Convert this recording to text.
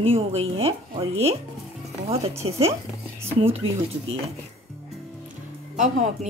हो गई है और ये बहुत अच्छे से स्मूथ भी हो चुकी है। अब हम अपनी